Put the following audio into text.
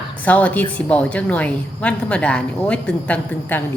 เสาร์อาทิตย์สิเบาจักหน่อย วันธรรมดานี่โอ้ยตึงตังตึงตังดี